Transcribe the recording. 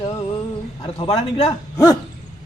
अरे थोबाडा निघला.